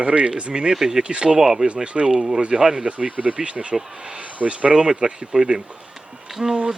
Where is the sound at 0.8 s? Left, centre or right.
Centre.